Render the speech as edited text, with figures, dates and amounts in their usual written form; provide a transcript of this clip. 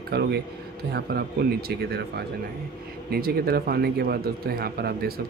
करोगे तो यहाँ पर आपको नीचे की तरफ आ जाना है। नीचे की तरफ आने के बाद दोस्तों यहाँ पर आप देख सकते।